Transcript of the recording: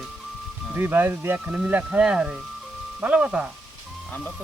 দুই ভাই যদি একখানে মিলা খায় হারে ভালো কথা। আমরা তো।